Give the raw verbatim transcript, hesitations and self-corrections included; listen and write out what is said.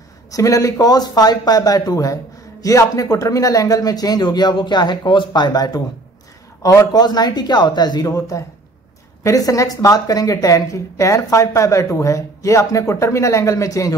Similarly cos five pi by two है, ये अपने को टर्मिनल एंगल में चेंज हो गया, वो क्या है cos pi by two. और कॉस नाइन्टी क्या होता है, जीरो होता है। फिर इससे नेक्स्ट बात करेंगे टेन की। Tan five pi by two है, ये अपने को टर्मिनल एंगल में चेंज।